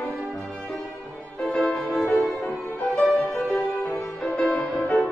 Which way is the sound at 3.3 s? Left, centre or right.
Left.